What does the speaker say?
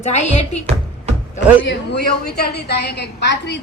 જાય હેઠી તો હું એવું વિચારતી તો અહીંયા કંઈક પાથરી.